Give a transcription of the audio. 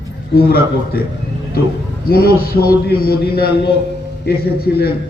উমরা করতে। তো কোন সৌদি মদিনার লোক এসেছিলেন।